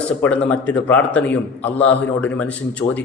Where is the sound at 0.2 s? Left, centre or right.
Centre.